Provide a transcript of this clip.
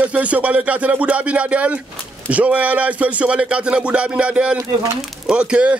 Ekspedisyon pral eklate nan bouda Abinader. Jan w wè a la, ekspedisyon pral eklate nan bouda Abinader. Ok.